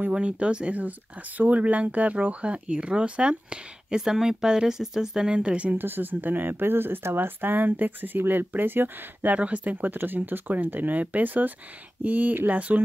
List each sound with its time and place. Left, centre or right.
0.1 s speech: centre
5.8 s speech: right
9.3 s speech: right